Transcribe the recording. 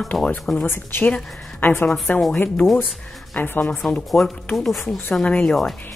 Quando você tira a inflamação ou reduz a inflamação do corpo, tudo funciona melhor.